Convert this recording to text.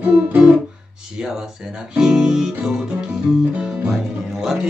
幸せなひととき、ワインを開け。